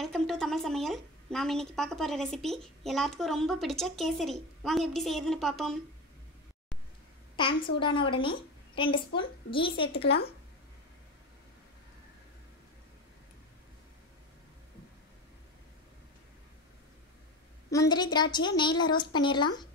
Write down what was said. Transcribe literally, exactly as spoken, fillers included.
Welcome to Tamil சமையல். நாம் இன்றைக்கி பார்க்க போகிற ரெசிபி எல்லாத்துக்கும் ரொம்ப பிடிச்ச கேசரி. வாங்க எப்படி செய்யறதுன்னு பார்ப்போம். பேன் சூடான உடனே ரெண்டு ஸ்பூன் கீ சேர்த்துக்கலாம். முந்திரி திராட்சையை நெய்யில் ரோஸ்ட் பண்ணிடலாம்.